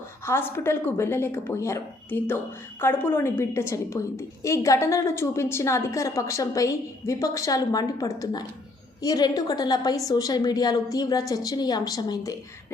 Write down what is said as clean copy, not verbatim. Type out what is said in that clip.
హాస్పిటల్కు వెళ్ళలేకపోయారు. దీంతో కడుపులోని బిడ్డ చనిపోయింది. ఈ ఘటనలను చూపించిన అధికార పక్షంపై విపక్షాలు మండిపడుతున్నాయి. ఈ రెండు ఘటనలపై సోషల్ మీడియాలో తీవ్ర చర్చనీయాంశమైంది.